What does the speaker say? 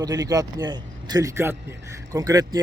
Delikatnie, delikatnie, konkretnie.